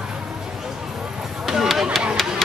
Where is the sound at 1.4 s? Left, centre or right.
Centre.